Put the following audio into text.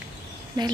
Đây.